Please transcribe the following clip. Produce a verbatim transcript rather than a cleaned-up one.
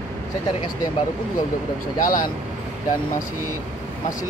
Saya cari S D M baru pun juga udah, udah bisa jalan dan masih, masih.